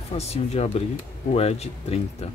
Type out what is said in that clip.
Facinho de abrir o ED 30.